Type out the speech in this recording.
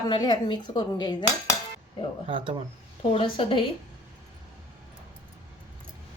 आपल्याला ह्यात मिक्स करून घ्यायचं आहे. हे बघा. हा, आता म्हण. थोडंसं दही.